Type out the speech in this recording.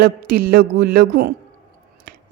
तळपती लगू लगू.